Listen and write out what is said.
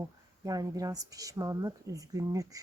Yani biraz pişmanlık, üzgünlük.